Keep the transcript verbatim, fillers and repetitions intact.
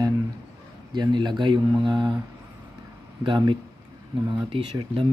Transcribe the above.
Diyan ilagay yung mga gamit ng mga t-shirt, damit.